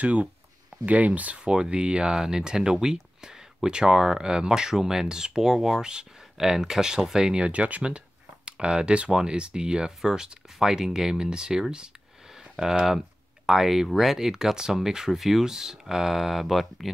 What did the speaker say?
Two games for the Nintendo Wii, which are Mushroom and Spore Wars and Castlevania Judgment. This one is the first fighting game in the series. I read it got some mixed reviews, but you